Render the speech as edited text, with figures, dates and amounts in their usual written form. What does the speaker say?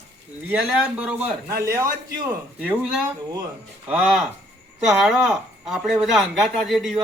લઈ લે ને બરોબર. ના, લેવા જ ગયો. એવું છે? હોવે. હા, તો હાલો આપણે બધા હંગાતા જે.